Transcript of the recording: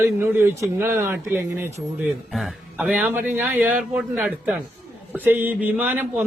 എന്നോട് ചോദിച്ചു, നിങ്ങളെ നാട്ടിൽ എങ്ങനെയാ ചൂട് എന്ന്. അപ്പൊ ഞാൻ പറഞ്ഞു, ഞാൻ എയർപോർട്ടിന്റെ അടുത്താണ്. പക്ഷെ ഈ വിമാനം.